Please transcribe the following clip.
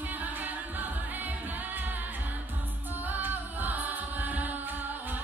Can I get another amen? Oh.